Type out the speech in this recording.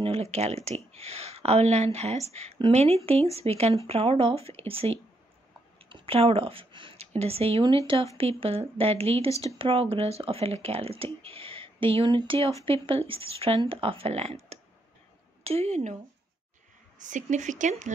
In a locality. Our land has many things we can proud of. It is a unit of people that leads to progress of a locality. The unity of people is the strength of a land. Do you know significant